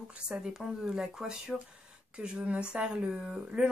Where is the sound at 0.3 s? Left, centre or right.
Centre.